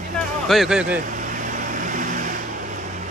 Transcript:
可以可以可以。